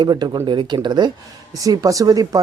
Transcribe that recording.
நடைபெற்று கொண்டு இருக்கின்றது. ஸ்ரீ பசுபதி.